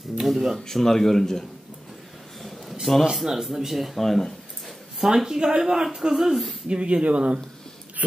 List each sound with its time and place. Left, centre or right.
0.2 s speech: centre
0.7 s speech: centre
2.7 s a sound: centre
3.2 s speech: centre
5.0 s speech: centre
6.7 s speech: right